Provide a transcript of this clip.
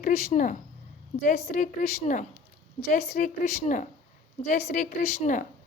Krishna, Jai Shri Krishna, Jai Shri Krishna, Jai Shri Krishna.